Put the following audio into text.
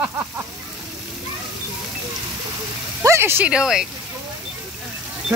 What is she doing?